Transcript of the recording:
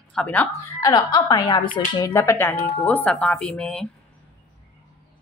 ဟုတ်ပြီနော်။အဲ့တော့အောက်ပိုင်းရပြီဆိုရင်လက်ပတ်တံလေးကိုဆက်သွားပေးမယ်။